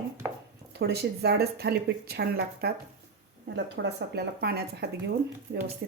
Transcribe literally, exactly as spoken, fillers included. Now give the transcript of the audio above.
थोडेसे जाडच थालीपीठ छान लागतात. याला थोडासा आपल्याला पाण्याचा हात घेऊन व्यवस्थित.